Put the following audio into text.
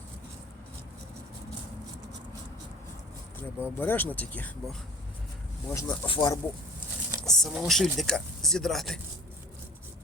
Треба обережно тільки, бо можна фарбу з самого шильдика зідрати.